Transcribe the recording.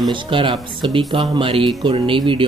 नमस्कार, आप सभी का हमारी एक और नई वीडियो।